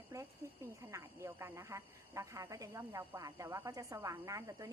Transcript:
ล็กๆ ที่มีขนาดเดียวกันนะคะ ราคาก็จะย่อมเยาวกว่า แต่ว่าก็จะสว่างนานกว่าตัว